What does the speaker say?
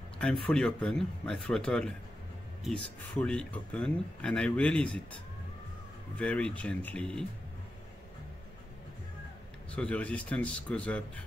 I'm fully open, my throttle is fully open, and I release it very gently. So the resistance goes up.